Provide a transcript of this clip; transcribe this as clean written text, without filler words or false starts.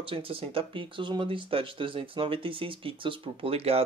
460 pixels, uma densidade de 396 pixels por polegada.